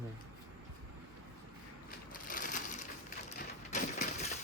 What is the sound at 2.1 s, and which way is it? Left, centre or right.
Crushing, left.